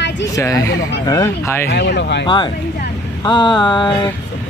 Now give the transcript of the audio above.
Hi. Hi. Hi.